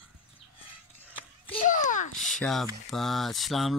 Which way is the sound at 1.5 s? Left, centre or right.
Centre.